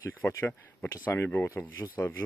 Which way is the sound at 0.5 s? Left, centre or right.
Left.